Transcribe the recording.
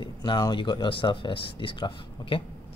Now you got yourself as this graph. Okay.